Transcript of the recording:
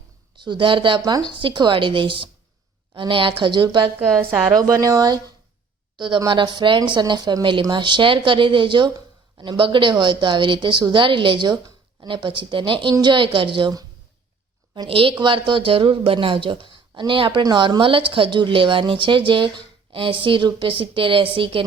સુધારતા પણ શીખવાડી દઈશ. અને આ ખજૂર પાક સારો બન્યો હોય તો તમારા ફ્રેન્ડ્સ અને ફેમિલીમાં શેર કરી દેજો અને બગડ્યો હોય તો આવી રીતે સુધારી લેજો અને પછી તેને એન્જોય કરજો. પણ એકવાર તો જરૂર બનાવજો. અને આપણે નોર્મલ જ ખજૂર લેવાની છે, જે 80 રૂપિયા, 70, 80 કે.